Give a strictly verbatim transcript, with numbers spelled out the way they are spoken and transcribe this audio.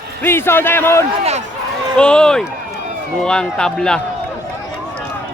Rizal Diamond. Uy! Mukhang tabla.